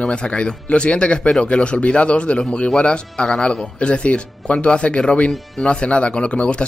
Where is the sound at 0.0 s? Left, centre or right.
Left.